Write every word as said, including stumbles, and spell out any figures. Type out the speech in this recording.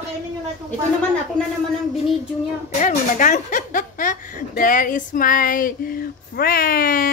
Ito naman, ako na naman ang binidyo niya. Ayan, magang. There is my friend.